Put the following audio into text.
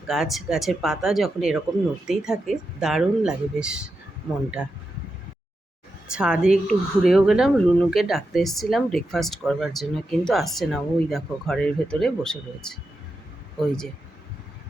গাছের পাতা যখন এরকম নড়তেই থাকে, দারুণ লাগে বেশ মনটা। ছাদে একটু ঘুরেও গেলাম, রুনুকে ডাকতে এসেছিলাম ব্রেকফাস্ট করবার জন্য, কিন্তু আসছে না। ওই দেখো ঘরের ভেতরে বসে রয়েছে, ওই যে।